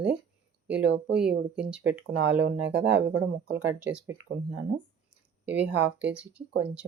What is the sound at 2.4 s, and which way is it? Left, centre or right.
Speech, right.